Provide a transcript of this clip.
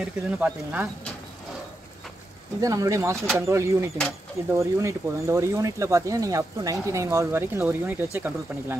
இருக்குதுன்னு பார்த்தீங்கன்னா இது நம்மளுடைய மாஸ்டர் கண்ட்ரோல் யூனிட்டுங்க. இந்த ஒரு யூனிட் போதும். இந்த ஒரு யூனிட்டில் பார்த்தீங்கன்னா நீங்கள் up to 99 valve வரைக்கும் இந்த ஒரு யூனிட் வச்சு கண்ட்ரோல் பண்ணிக்கலாங்க.